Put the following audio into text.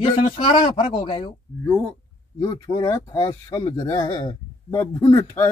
ये संस्कार का फर्क हो गया यो। यो छोरा खास समझ रहा है, बाबू ने।